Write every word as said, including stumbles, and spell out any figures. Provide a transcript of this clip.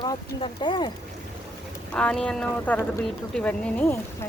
ఏమవుతుందంటే ఆనియన్ తర్వాత బీట్రూట్ ఇవన్నీని.